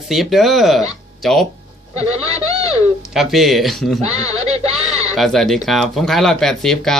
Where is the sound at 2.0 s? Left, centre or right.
Right.